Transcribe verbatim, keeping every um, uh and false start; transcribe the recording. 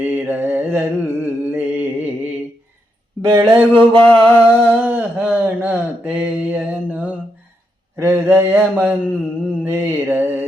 ಮಂದಿರದಲ್ಲಿ ಬೆಳಗುವ ಹಣತೆಯನು ಹೃದಯ ಮಂದಿರ.